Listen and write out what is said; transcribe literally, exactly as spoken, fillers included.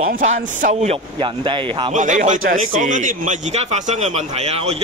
講翻羞辱人哋嚇，我而家李浩唔係同你講一爵士啲唔係而家發生嘅問題啊！我而家。